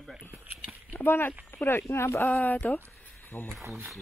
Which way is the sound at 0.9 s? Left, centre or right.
Left.